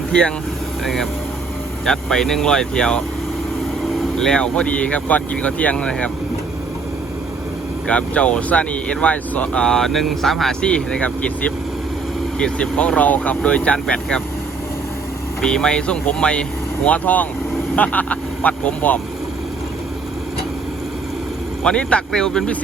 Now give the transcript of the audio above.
เที่ยงนะครับ จัดไป100เที่ยว แล้วพอดีครับก่อนกินข้าวเที่ยงนะครับ กับเจ้าซานีSY 135C นะครับขีด10ขีด10ของเราครับโดยจานแบตครับ ปีใหม่ส่งผมใหม่หัวทอง ปัดผมพร้อม วันนี้ตักเร็วเป็นพิเศษ